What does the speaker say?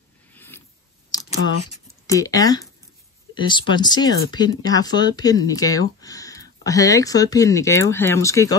Og det er sponsoreret pind. Jeg har fået pinden i gave. Og havde jeg ikke fået pinden i gave, havde jeg måske ikke.